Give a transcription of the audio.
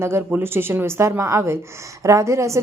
નગર police station વિસ્તારમાં આવેલ રાધે.